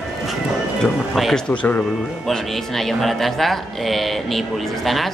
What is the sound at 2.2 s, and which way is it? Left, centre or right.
Speech, centre.